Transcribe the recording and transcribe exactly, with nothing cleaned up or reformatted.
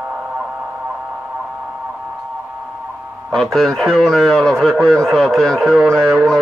Attenzione alla frequenza, attenzione uno.